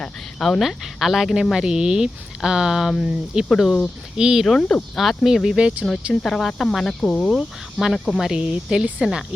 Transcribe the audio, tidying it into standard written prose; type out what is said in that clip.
అవునా? అలాగనే మరి ఇప్పుడు ఈ రెండు ఆత్మీయ వివేచన వచ్చిన తర్వాత మనకు మరి తెలిసిన.